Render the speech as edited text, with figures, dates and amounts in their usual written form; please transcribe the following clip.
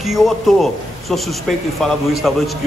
Kyoto. Sou suspeito em falar do restaurante Kyoto.